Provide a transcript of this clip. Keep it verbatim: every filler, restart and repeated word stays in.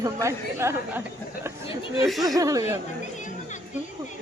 మంచిగా.